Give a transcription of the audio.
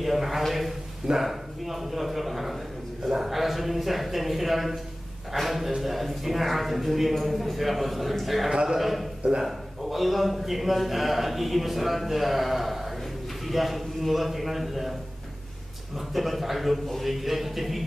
معارف. نعم. وبناء قدرات العمل. نعم. على سبيل المثال حتى من خلال عمل الاجتماعات الدورية ما بين الفرق. هذا نعم. وأيضا تعمل اللي هي مسألة في داخل كل وزارة تعمل مكتبه تعلم أو زي كذا حتى في.